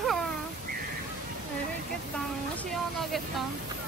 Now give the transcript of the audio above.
재밌겠다. 시원하겠다.